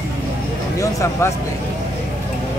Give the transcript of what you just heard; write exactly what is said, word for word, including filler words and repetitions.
Unión San Paspe.